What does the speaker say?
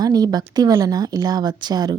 నీ భక్తి వలన ఇలా వచ్చారు.